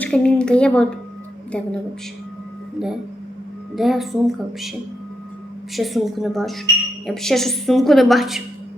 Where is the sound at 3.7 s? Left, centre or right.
Centre.